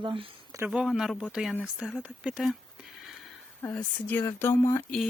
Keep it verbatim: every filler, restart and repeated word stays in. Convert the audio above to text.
Тривога, на роботу я не встигла так піти. Сиділа вдома і.